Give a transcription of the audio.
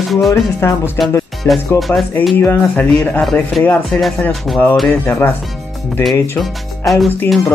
Los jugadores estaban buscando las copas e iban a salir a refregárselas a los jugadores de Racing. De hecho, Agustín.